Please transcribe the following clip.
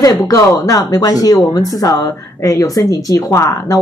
费不够，那没关系，我们至少有申请计划。那。